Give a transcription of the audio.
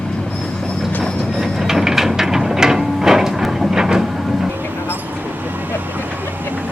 (no speech)